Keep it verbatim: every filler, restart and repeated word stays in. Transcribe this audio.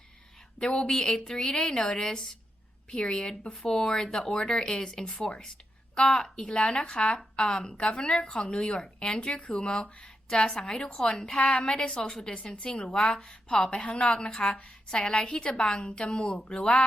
There will be a three-day notice period before the order is enforced. ก็อีกแล้วนะคะ um, Governor ของ New York Andrew Cuomo จะสั่งให้ทุกคนถ้าไม่ได้ social distancing หรือว่าพอออกไปข้างนอกนะคะ ใส่อะไรที่จะบังจมูกหรือว่า